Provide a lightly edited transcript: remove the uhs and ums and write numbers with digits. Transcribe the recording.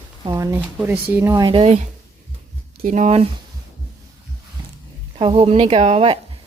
อ๋อนี่ผู้ใดสีหน่วยเลย ที่นอน ผ้าห่มนี่ก็เอาไว้